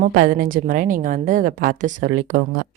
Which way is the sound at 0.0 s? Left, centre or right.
Right.